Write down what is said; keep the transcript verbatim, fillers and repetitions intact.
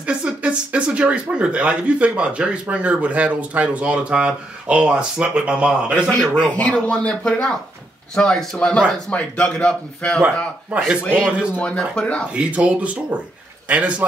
It's a, it's it's a Jerry Springer thing. Like, if you think about it, Jerry Springer would have those titles all the time. Oh, I slept with my mom. And it's not their real mom. He the one that put it out. It's not like somebody, not right. like somebody dug it up and found right. out. Right. It's on his the one that right. put it out. He told the story. And it's like,